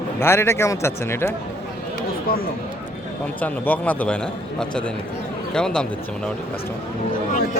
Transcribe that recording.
ভাইয়ের এটা কেমন চাচ্ছেন? এটা 55। বকনা তো ভাই না, বাচ্চা দেয়নি তো। কেমন দাম দিচ্ছে মোটামুটি কাস্টমার?